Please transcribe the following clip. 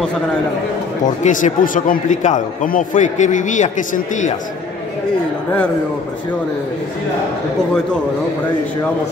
Sacar adelante. ¿Por qué se puso complicado? ¿Cómo fue? ¿Qué vivías? ¿Qué sentías? Sí, los nervios, presiones, un poco de todo, ¿no? Por ahí llegamos.